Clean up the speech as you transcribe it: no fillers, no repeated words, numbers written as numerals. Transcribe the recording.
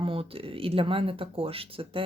От, і для мене також це те,